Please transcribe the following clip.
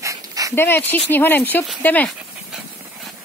Jdeme všichni honem, šup, jdeme.